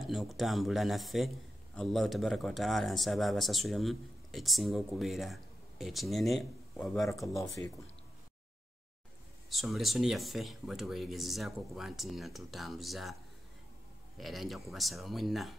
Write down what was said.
N'okutambula naffe. Allahu tabaraka wataala nsaba abasasulemu ekisinga okubeera ekinene. Wa barakallahu fiikum. So mu lesoni yaffe bwetyo bwegezezaako okuba nti nno tutambuza, era nja kubasaba mwenna.